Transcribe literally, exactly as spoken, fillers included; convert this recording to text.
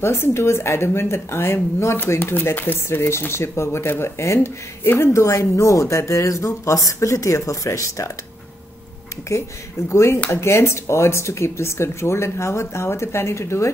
Person two is adamant that I am not going to let this relationship or whatever end, even though I know that there is no possibility of a fresh start. Okay, going against odds to keep this controlled. And how are, how are they planning to do it?